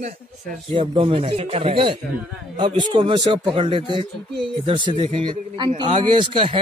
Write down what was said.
ये एब्डोमेन है, ठीक है। अब इसको मैं इसका पकड़ लेते हैं, इधर से देखेंगे आगे इसका।